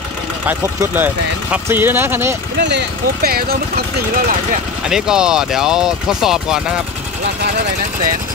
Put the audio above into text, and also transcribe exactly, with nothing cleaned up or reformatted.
ไปครบชุดเลย แสน ขับสี่ด้วยนะคันนี้ นั่นแหละโคแปะตอนมันขับสี่แล้วหลังเนี่ย อันนี้ก็เดี๋ยวทดสอบก่อนนะครับ ราคาเท่าไหร่นะแสน